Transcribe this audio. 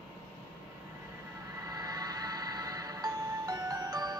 (no speech)